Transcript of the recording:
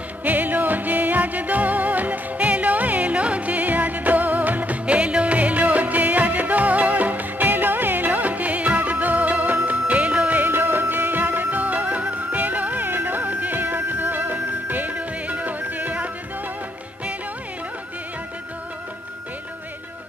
এলো যে আজ দোল, এলো এলো যে আজ দোল, এলো এলো যে আজ দোল, এলো এলো যে আজ দোল, এলো এলো যে আজ দোল, এলো এলো যে আজ দোল, এলো এলো যে আজ দোল, এলো এলো যে আজ দোল, এলো এলো।